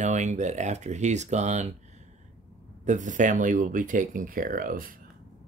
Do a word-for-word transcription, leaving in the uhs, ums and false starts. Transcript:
Knowing that after he's gone, that the family will be taken care of.